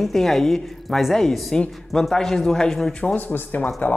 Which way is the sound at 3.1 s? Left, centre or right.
Left.